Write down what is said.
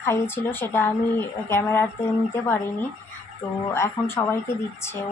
খাইয়েছিল, সেটা আমি ক্যামেরাতে নিতে পারিনি। তো এখন সবাইকে দিচ্ছে।